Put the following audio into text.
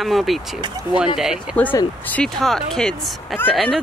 I'm gonna beat you one day. Listen, she taught kids at the end of